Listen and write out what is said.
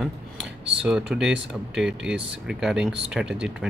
So today's update is regarding strategy